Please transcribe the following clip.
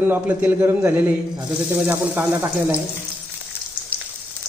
आपलं तेल गरम झालेलं आहे. आता त्याच्यामध्ये आपण कांदा टाकलेला आहे.